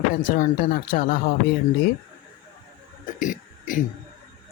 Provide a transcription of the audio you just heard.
పెంచడం అంటే నాకు చాలా హాబీ అండి.